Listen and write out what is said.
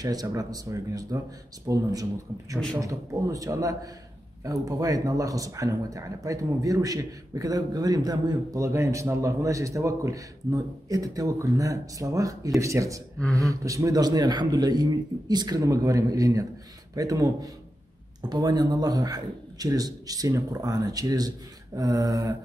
Обратно в свое гнездо с полным желудком. Почему? Потому что полностью она уповает на Аллаха سبحانه وتعالى. Поэтому верующие, мы когда говорим, да, мы полагаемся на Аллаха, у нас есть таваккуль, но это таваккуль на словах или в сердце. То есть мы должны, الحمد لله, искренне мы говорим или нет. Поэтому упование на Аллаха через чтение Корана, через